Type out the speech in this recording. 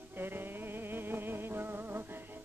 Sereno.